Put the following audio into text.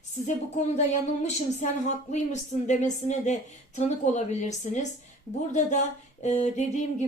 Size bu konuda yanılmışım, sen haklıymışsın demesine de tanık olabilirsiniz. Burada da dediğim gibi.